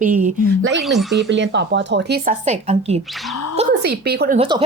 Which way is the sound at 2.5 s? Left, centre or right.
Right.